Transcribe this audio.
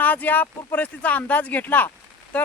आज या पूर परिस्थितीचा अंदाज घेतला तर.